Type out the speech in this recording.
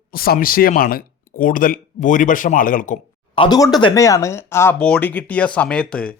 സംശയമാണ് കൂടുതൽ ഭൂരിപക്ഷം ആളുകൾക്കും. അതുകൊണ്ട് തന്നെയാണ് ആ ബോഡി കിട്ടിയ സമയത്ത്